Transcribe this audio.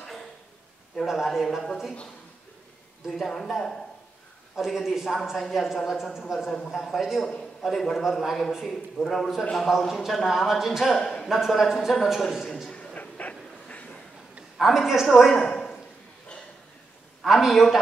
एउटा भाले एउटा पोथी, दुईटा अन्डा, अलिकति सानो छैन्ज्याल चल्ला चुन्चु गर्छ मुखा खुवाइदियो, अलिक भटभर लागेपछि भुर्र उठ्छ, न बाउ चिन्छ, न आमा चिन्छ, न छोरा चिन्छ, न छोरी चिन्छ। हामी त्यस्तो होइन। हामी एउटा।